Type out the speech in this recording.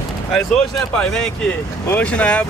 Mas hoje, né, pai? Vem aqui. Hoje nós